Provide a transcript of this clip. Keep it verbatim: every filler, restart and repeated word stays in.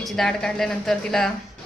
तिची दाढ काढल्यानंतर तिला.